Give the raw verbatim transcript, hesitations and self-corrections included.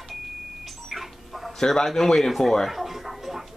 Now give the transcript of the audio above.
So everybody's been waiting for.